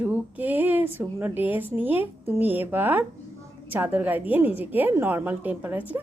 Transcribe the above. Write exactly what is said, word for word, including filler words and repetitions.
ঢুকে শুকনো ড্রেস নিয়ে তুমি এবার চাদর গায়ে দিয়ে নিজেকে নর্মাল টেম্পারেচারে।